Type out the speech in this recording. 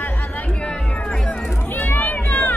I like your.